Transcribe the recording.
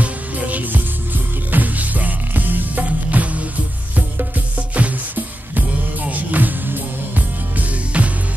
As you listen to the B-side.